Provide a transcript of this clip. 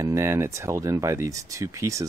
And then it's held in by these two pieces.